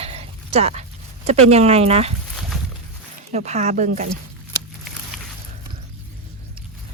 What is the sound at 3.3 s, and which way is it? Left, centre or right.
Speech, right.